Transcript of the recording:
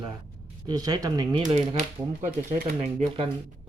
ก็จะใช้ตำแหน่งนี้เลยนะครับ ผมก็จะใช้ตำแหน่งเดียวกัน